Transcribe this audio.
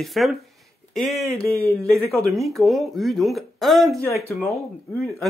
Faible. Et les accords de Minsk ont eu donc indirectement un